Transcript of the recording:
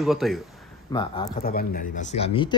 という、型番になりますが、見て。